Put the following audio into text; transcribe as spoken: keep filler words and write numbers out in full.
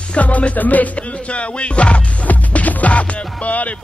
Come on, Mister Mix. This time we rock, rock that body.